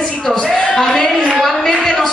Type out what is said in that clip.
Amén. Igualmente nosotros.